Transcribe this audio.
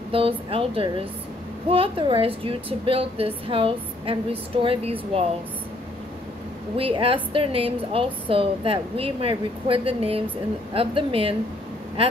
Those elders, "Who authorized you to build this house and restore these walls? We asked their names also, that we might record the names of the men at